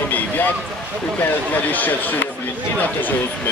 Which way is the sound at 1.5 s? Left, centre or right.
Left.